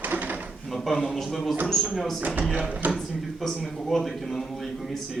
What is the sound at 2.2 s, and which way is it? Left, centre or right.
Speech, right.